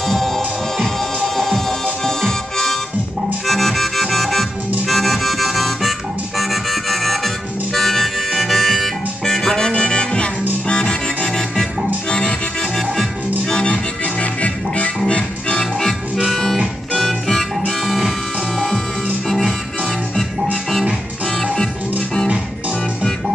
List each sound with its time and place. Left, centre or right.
0.0 s music: centre
3.4 s harmonica: centre
9.7 s music: left
13.5 s music: left
14.2 s music: left
16.3 s harmonica: centre
16.9 s music: centre
19.2 s music: centre